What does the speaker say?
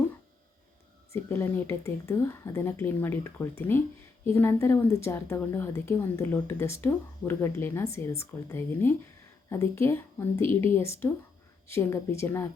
ಸಿಪ್ಪೆಲ್ಲ ನೀಟಾಗಿ ತೆಗೆದು ಅದನ್ನು ಕ್ಲೀನ್ ಮಾಡಿ ಇಟ್ಕೊಳ್ತೀನಿ. ಈಗ ನಂತರ ಒಂದು ಜಾರ್ ತಗೊಂಡು ಅದಕ್ಕೆ ಒಂದು ಲೋಟದಷ್ಟು ಹುರ್ಗಡ್ಲೆನ ಸೇರಿಸ್ಕೊಳ್ತಾ ಇದ್ದೀನಿ. ಅದಕ್ಕೆ ಒಂದು ಇಡಿಯಷ್ಟು ಶೇಂಗಾ ಬೀಜನ.